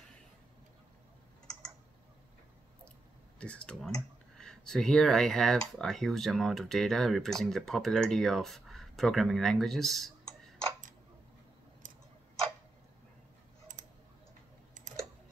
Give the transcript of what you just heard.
This is the one. So here I have a huge amount of data representing the popularity of programming languages.